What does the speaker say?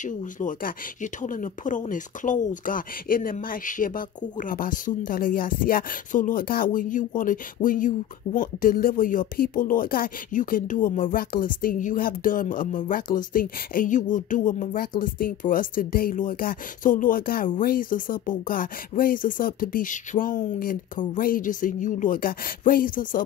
Shoes, Lord God. You told him to put on his clothes, God, in the So, Lord God, when you want deliver your people, Lord God, you can do a miraculous thing. You have done a miraculous thing, and you will do a miraculous thing for us today, Lord God. So, Lord God, raise us up, oh God. Raise us up to be strong and courageous in you, Lord God. Raise us up.